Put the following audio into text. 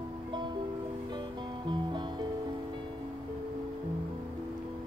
(no speech)